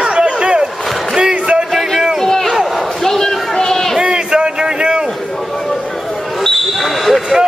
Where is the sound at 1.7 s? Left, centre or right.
Centre.